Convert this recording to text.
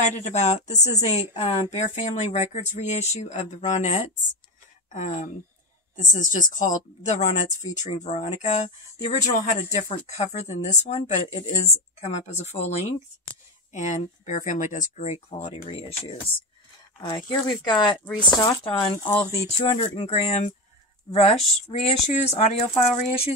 Excited about. This is a Bear Family Records reissue of the Ronettes. This is just called The Ronettes featuring Veronica. The original had a different cover than this one, but it is come up as a full length, and Bear Family does great quality reissues. Here we've got restocked on all of the 200 gram Rush reissues, audiophile reissues.